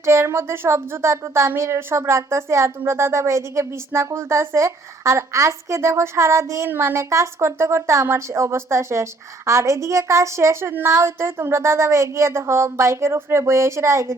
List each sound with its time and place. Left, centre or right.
0.0 s a woman's voice: right
13.4 s speech: right